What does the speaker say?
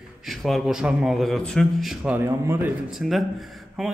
İşıqlar qoşalmadığı üçün işıqlar yanmır evin içində. Amma